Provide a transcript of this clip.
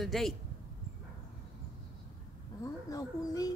A date. I don't know who needs.